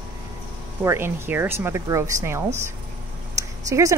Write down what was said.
who are in here, some other grove snails. So here's an